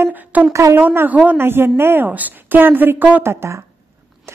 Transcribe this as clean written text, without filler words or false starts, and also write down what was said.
Τον καλόν αγώνα γενναίως και ανδρικότατα.